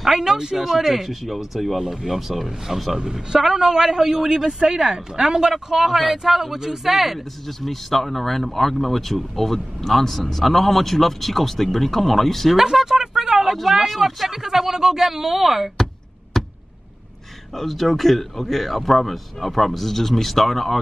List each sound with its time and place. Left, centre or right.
0.0 s speech: centre
0.6 s speech: centre
3.0 s a man's voice: centre
7.4 s speech: centre
12.5 s a sound: centre
13.5 s a man's voice: centre
16.3 s a sound: centre
17.6 s speech: centre